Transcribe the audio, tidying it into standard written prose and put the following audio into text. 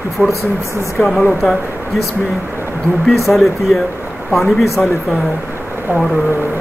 ये फोटोसिंथेसिस का अमल होता है जिसमें धूप भी हिस्सा लेती है, पानी भी हिस्सा लेता है और।